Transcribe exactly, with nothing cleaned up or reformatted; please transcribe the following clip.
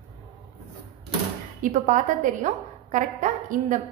இப்போ பார்த்தா தெரியும், கரெக்டாக இந்த